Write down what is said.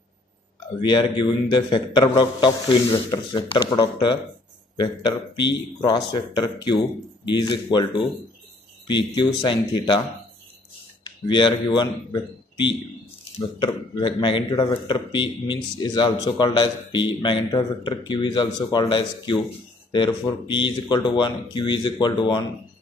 We are giving the vector product of two vectors. Vector product vector P cross vector Q is equal to PQ sin theta. We are given P vector, magnitude of vector P means is also called as P, magnitude of vector Q is also called as Q. Therefore P is equal to 1, Q is equal to 1.